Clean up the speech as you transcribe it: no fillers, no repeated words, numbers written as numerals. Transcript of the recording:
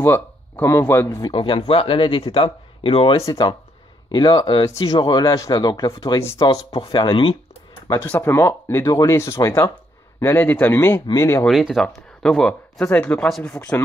Comme on vient de voir, la LED est éteinte et le relais s'éteint. Et là, si je relâche là, donc la photorésistance pour faire la nuit, bah, tout simplement, les deux relais se sont éteints. La LED est allumée, mais les relais sont éteints. Donc voilà, ça va être le principe de fonctionnement.